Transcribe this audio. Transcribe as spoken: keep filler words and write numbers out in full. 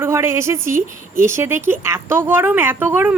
ঘরে এসেছি, এসে দেখি এত গরম, এত গরম।